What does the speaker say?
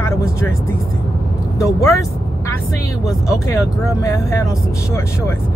Was dressed decent. The worst I seen was, okay, a girl may have had on some short shorts.